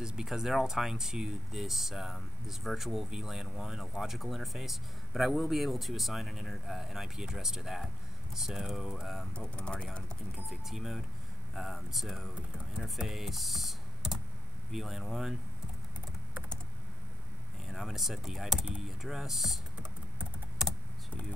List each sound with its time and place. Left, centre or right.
0.0 s speech: centre
9.3 s speech: centre
10.7 s speech: centre
17.6 s speech: centre